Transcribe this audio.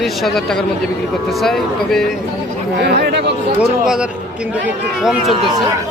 30,000 টাকার মধ্যে বিক্রি করতে চাই। তবে গরুর বাজার কিন্তু একটু কম চলতেছে।